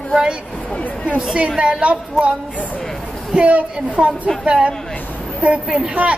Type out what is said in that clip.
Rape, who've seen their loved ones killed in front of them, who've been hacked.